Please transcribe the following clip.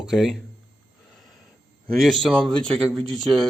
Ok. Jeszcze mam wyciek, jak widzicie,